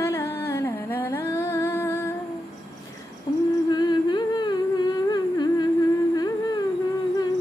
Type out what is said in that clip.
ला ला ला ला।